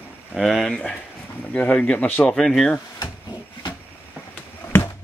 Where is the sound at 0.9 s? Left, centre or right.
Left.